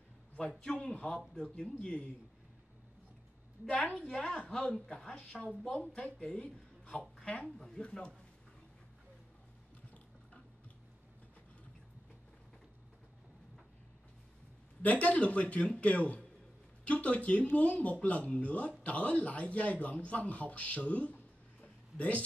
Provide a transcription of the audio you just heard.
Và chung hợp được những gì đáng giá hơn cả sau 4 thế kỷ học Hán và viết nôm. Để kết luận về truyện Kiều, chúng tôi chỉ muốn một lần nữa trở lại giai đoạn văn học sử để.